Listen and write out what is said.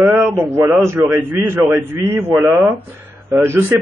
Donc voilà, je le réduis, voilà. Je sais